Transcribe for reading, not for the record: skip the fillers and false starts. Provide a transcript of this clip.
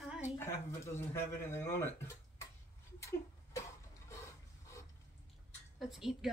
Hi. Half of it doesn't have anything on it. Let's eat, guys.